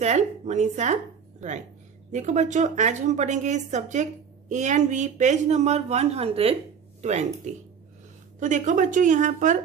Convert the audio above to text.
Self Manisha Rai. देखो बच्चों, आज हम पढ़ेंगे subject ENV page number 120। तो देखो बच्चों, यहाँ पर